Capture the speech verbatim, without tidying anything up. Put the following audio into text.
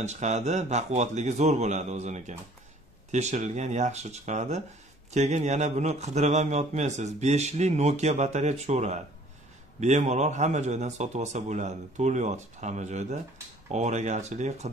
Chiqadi, baquvvatligi zo'r bo'ladi o'zinikini. Tekshirilgan, yaxshi chiqadi. Keyin yana buni qidirib ham yotmaysiz. Beshli Nokia batareya tushaveradi. Bemalol hamma joydan sotib olsa bo'ladi. To'lib yotibdi hamma joyda. Ovoragarchilik.